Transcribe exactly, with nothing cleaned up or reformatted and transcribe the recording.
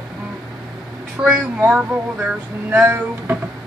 True marble. There's no